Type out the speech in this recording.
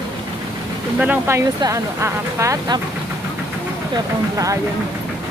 Punta lang tayo sa ano, aapat. Pero ang layo.